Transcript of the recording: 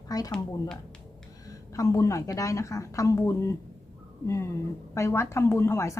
ไพ่ทำบุญด้วย ทำบุญหน่อยก็ได้นะคะทำบุญ ไปวัดทำบุญถวาย